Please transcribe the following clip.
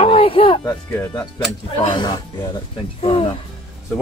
Oh my God. That's good. That's plenty far enough. Yeah, that's plenty far enough.